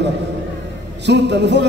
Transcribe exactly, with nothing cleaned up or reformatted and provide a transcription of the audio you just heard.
Sotto lo fuoco.